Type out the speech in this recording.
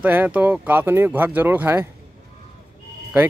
हैं तो काकुनी घुक जरूर खाएं। कहीं।